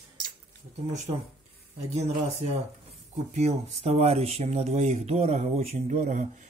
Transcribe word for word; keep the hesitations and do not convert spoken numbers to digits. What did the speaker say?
Потому что один раз я купил с товарищем на двоих дорого, очень дорого.